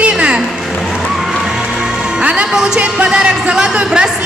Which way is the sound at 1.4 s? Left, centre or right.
Centre.